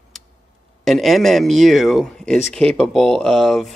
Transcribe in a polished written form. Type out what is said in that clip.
An MMU is capable of